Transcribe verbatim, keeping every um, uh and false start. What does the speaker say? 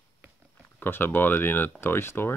Because I bought it in a toy store.